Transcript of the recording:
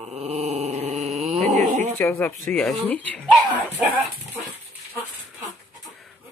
Będziesz się chciał zaprzyjaźnić?